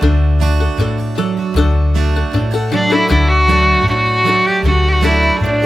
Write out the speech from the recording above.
(no speech)